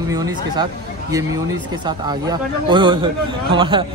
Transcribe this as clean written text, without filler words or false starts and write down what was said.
Mayonnaise के साथ, ये मेयोनीज के साथ आ गया। ओए ओए, हमारा।